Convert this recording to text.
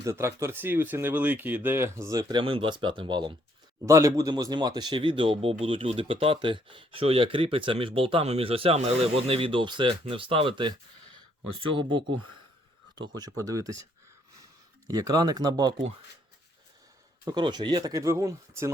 Де тракторці ці невеликі, йде з прямим 25-м валом. Далі будемо знімати ще відео, бо будуть люди питати, що як кріпиться між болтами, між осями, але в одне відео все не вставити. Ось з цього боку, хто хоче подивитись, є краник на баку. Ну, коротше, є такий двигун, ціна.